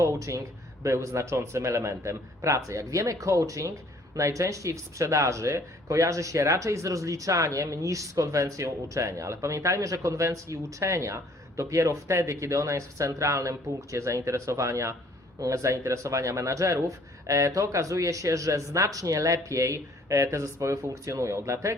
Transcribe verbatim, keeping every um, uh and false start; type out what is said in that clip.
Coaching był znaczącym elementem pracy. Jak wiemy, coaching najczęściej w sprzedaży kojarzy się raczej z rozliczaniem niż z konwencją uczenia. Ale pamiętajmy, że konwencji uczenia dopiero wtedy, kiedy ona jest w centralnym punkcie zainteresowania, zainteresowania menadżerów, to okazuje się, że znacznie lepiej te zespoły funkcjonują. Dlatego